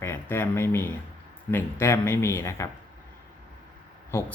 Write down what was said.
8 แต้มไม่มี 1 แต้มไม่มีนะครับ 6